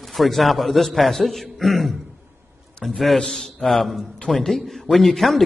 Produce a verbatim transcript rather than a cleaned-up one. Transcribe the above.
For example, this passage in verse um, twenty, when you come